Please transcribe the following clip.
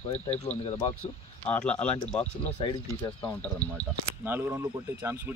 Square టైప్లో ఉంది కదా బాక్స్, అట్లా అలాంటి బాక్సుల్లో సైడ్కి తీసేస్తూ ఉంటారు అనమాట. 4 రౌండ్లు కొట్టే ఛాన్స్ కూడా.